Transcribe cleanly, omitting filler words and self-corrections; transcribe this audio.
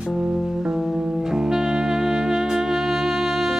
(no speech)